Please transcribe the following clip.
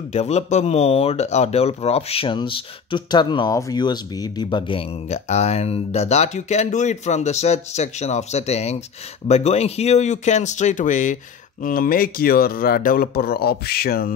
Developer mode or developer options to turn off USB debugging, and that you can do it from the search section of settings. By going here, you can straight away make your developer options.